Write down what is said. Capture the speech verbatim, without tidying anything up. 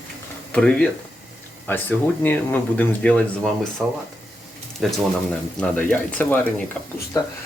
Привіт! А сьогодні ми будемо робити з вами салат. Для цього нам треба яйця варені, капуста.